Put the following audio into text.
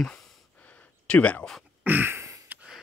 2-valve.